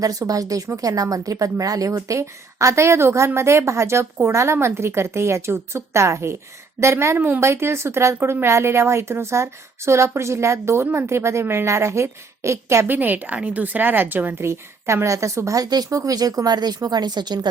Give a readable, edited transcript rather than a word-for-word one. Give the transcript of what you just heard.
सुभाष देशमुख यांना मंत्रिपद मिळाले होते. आता या दोघांमध्ये भाजप कोणाला मंत्री करते याची उत्सुकता आहे. दरम्यान मुंबईतील सूत्रांकडून मिळालेल्या माहितीनुसार सोलापूर जिल्ह्यात दोन मंत्रिपदे मिळणार आहेत, एक कॅबिनेट आणि दुसरा राज्यमंत्री. त्यामुळे आता सुभाष देशमुख, विजयकुमार देशमुख आणि सचिन.